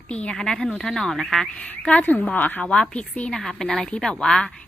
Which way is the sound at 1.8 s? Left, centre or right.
Centre.